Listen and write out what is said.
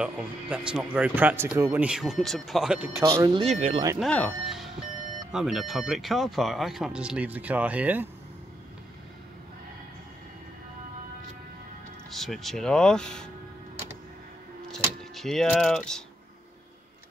That's not very practical when you want to park the car and leave it like now. I'm in a public car park. I can't just leave the car here. Switch it off. Take the key out.